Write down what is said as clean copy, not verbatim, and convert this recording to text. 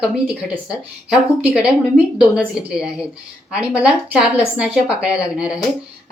कमी तिखट असतात. ह्या खूप तिखट आहे म्हणून मी दोनच घेतलेल्या आहेत. आणि मला 4 लसणाच्या पाकळ्या लागणार आहेत.